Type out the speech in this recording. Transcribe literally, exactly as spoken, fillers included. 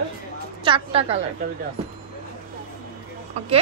চারটা কালার। ওকে।